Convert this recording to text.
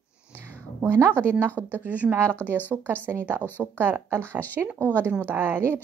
وهنا غادي ناخذ داك جوج معالق ديال سكر سنيده أو سكر الخشن وغادي نوضعها عليه.